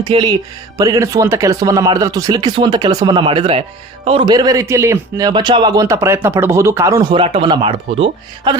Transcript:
ಅಂತ ಹೇಳಿ ಪರಿಗಣಿಸುವಂತ ಕೆಲಸವನ್ನ ಮಾಡಿದ್ರೆ ಅಥವಾ ಸಿಲುಕಿಸುವಂತ ಕೆಲಸವನ್ನ ಮಾಡಿದ್ರೆ ಅವರು ಬೇರೆ ಬೇರೆ ರೀತಿಯಲ್ಲಿ ಬಚಾವಾಗುವಂತ ಪ್ರಯತ್ನ ಪಡಬಹುದು, ಕಾನೂನು ಹೋರಾಟವನ್ನ ಮಾಡಬಹುದು. ಆದರೆ